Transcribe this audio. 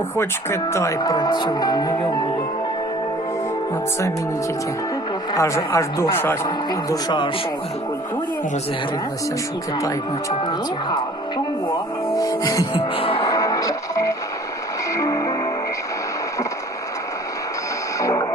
Хоч Китай працює, ну йо-моє. Оце мені тільки аж душа аж розігрілася, що Китай почав працювати. 中国。